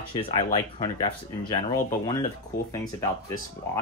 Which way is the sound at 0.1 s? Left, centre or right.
Centre.